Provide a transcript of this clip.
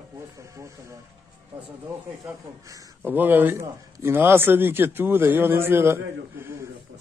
Pa sad dokle kako. A Boga mi, i nasljednik je tude i on izgleda.